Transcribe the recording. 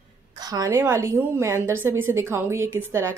खाने वाली हूँ। मैं अंदर से भी इसे दिखाऊंगी ये किस तरह।